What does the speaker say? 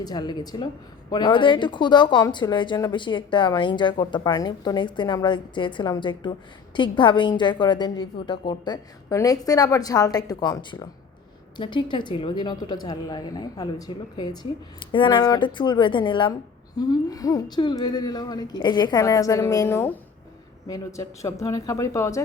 ঝাল লেগেছিল। পরে ওদের একটু ক্ষুধাও কম ছিল, এই জন্য বেশি একটা মানে এনজয় করতে পারিনি। তো নেক্সট দিন আমরা চেয়েছিলাম যে একটু ঠিকভাবে এনজয় করে দেন রিভিউটা করতে। তো নেক্সট দিন আবার ঝালটা একটু কম ছিল। না, ঠিকঠাক ছিল, ওই দিন অতটা ঝাল লাগে নাই, ভালোই ছিল, খেয়েছি। এখানে আমি একটা চুল বেঁধে নিলাম। চুল বেঁধে নিলাম মানে কি, এই যে এখানে আমাদের menu. Menu chart, সব ধরনের খাবারই পাওয়া যায়।